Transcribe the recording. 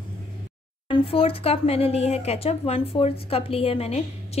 1/4 cup मैंने ली है ketchup, 1/4 cup ली है मैंने।